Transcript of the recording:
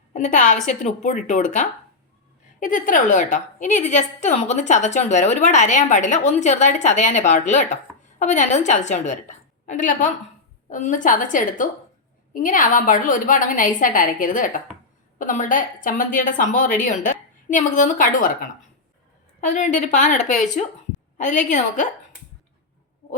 എന്നിട്ട് ആവശ്യത്തിന് ഉപ്പൂടി ഇട്ട് കൊടുക്കാം. ഇത് ഇത്രയേ ഉള്ളൂ കേട്ടോ. ഇനി ഇത് ജസ്റ്റ് നമുക്കൊന്ന് ചതച്ചോണ്ട് വരാം. ഒരുപാട് അരയാൻ പാടില്ല, ഒന്ന് ചെറുതായിട്ട് ചതയാനേ പാടുള്ളൂ കേട്ടോ. അപ്പോൾ ഞാനൊന്ന് ചതച്ചോണ്ട് വരട്ടെ. കണ്ടില്ല, അപ്പം ഒന്ന് ചതച്ചെടുത്തു. ഇങ്ങനെ ആവാൻ പാടുള്ളൂ, ഒരുപാട് അങ്ങ് നൈസായിട്ട് അരയ്ക്കരുത് കേട്ടോ. അപ്പോൾ നമ്മളുടെ ചമ്മന്തിയുടെ സംഭവം റെഡിയുണ്ട്. ഇനി നമുക്കിതൊന്ന് കടു വറക്കണം. അതിനുവേണ്ടി ഒരു പാൻ അടുപ്പേ വെച്ചു. അതിലേക്ക് നമുക്ക്